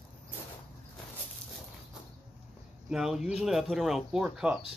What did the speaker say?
Now, usually I put around 4 cups.